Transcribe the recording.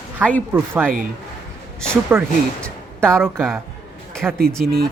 High profile superhit তারকা খ্যাতি যিনি।